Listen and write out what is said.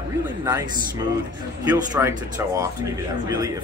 Really nice, smooth heel strike to toe off to give you that really